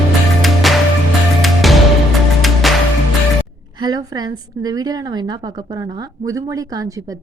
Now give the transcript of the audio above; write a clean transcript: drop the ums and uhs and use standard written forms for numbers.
Hello friends, இந்த வீடியோவில் நம்ம என்ன பார்க்க போகிறோன்னா முதுமொழி காஞ்சி பற்றி.